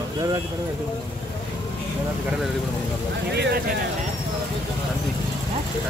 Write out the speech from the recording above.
வேறு ஏதாச்சும் கடையில் ரெடி பண்ணுங்க. வேறு ஏதாச்சும் கடையில் ரெடி பண்ண முடியுமா? தந்தி.